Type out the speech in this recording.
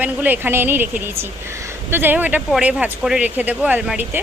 প্যান্টগুলো এখানে এনেই রেখে দিয়েছি। তো যাই হোক, এটা পরে ভাঁজ করে রেখে দেবো আলমারিতে।